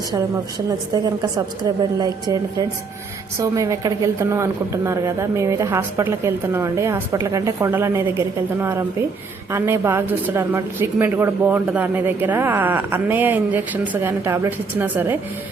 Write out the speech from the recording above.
మా విషయం నచ్చితే కనుక subscribe and like చేయండి ఫ్రెండ్స్. సో మేము ఎక్కడికి వెళ్తున్నాం అనుకుంటున్నారు కదా, మేమైతే హాస్పిటల్కి వెళ్తున్నాం అండి. హాస్పిటల్ కంటే కొండలు అనే దగ్గరికి వెళ్తున్నాం. ఆరంపి అన్నయ్య బాగా చూస్తాడు అనమాట. ట్రీట్మెంట్ కూడా బాగుంటుంది అన్నయ్య దగ్గర. అన్నయ్య ఇంజెక్షన్స్ కానీ టాబ్లెట్స్ ఇచ్చినా సరే.